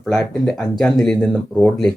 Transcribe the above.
ഫ്ളാറ്റിന്റെ അഞ്ചാം നിലയിൽ നിന്നും റോഡിലേക്ക്.